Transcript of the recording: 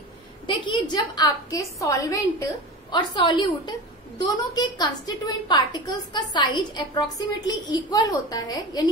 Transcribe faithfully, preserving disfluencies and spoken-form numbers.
देखिए, जब आपके सॉल्वेंट और सॉल्यूट दोनों के कंस्टिट्यूएंट पार्टिकल्स का size approximately equal होता है, यानी।